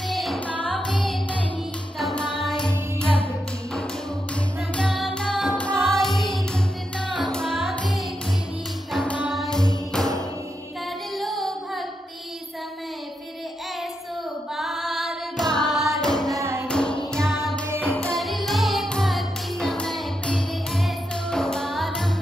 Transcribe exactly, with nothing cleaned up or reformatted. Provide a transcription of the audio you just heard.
पावे नहीं कमाई। अब की चूक न जाना भाई, लुटना पावे तेरी कमाई। कर लो भक्ति समय फिर ऐसो बार बार नहीं आवे। कर ले भक्ति समय फिर ऐसो बारंबार।